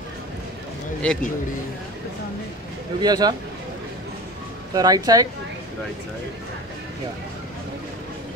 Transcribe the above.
एक minute. Look here, sir. Sir, right side. Right side. Yeah.